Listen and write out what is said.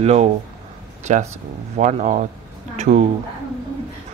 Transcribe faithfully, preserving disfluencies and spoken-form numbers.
Low, just one or two.